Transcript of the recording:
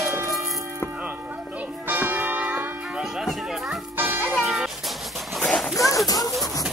Non, ça c'est le.